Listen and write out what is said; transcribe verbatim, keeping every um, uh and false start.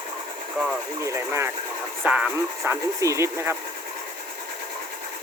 ก็ไม่มีอะไรมากนะครับสาม สามถึงสี่ลิตรนะครับ